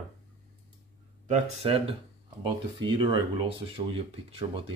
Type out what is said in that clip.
That said, about the feeder, I will also show you a picture about the